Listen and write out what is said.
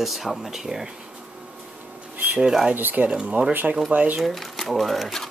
This helmet here. Should I just get a motorcycle visor or